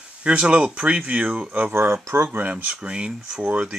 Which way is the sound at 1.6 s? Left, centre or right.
Right.